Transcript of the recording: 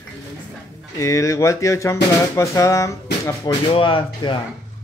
El igual tío Chamba la vez pasada apoyó hasta.